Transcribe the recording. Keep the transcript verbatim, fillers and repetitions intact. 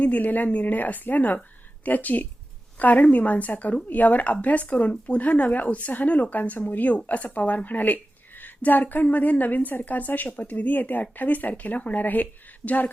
दिलेला निर्णय असल्यानं त्याची कारणमीमांसा करू, यावर अभ्यास करून पुन्हा नव्या उत्साहानं लोकांसमोर येऊ, असं पवार म्हणाले. झारखंडमध्ये नवीन सरकारचा शपथविधी येत्या अठ्ठावीस तारखेला होणार आहे. झारखंड.